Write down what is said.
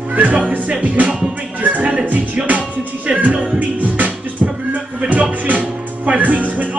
The doctor said we can operate, just tell her it's your option. She said no please, just put him up for adoption. 5 weeks went